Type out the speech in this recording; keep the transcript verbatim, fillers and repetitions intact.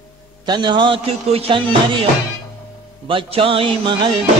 تنها تو کوچن مریا بچای محل.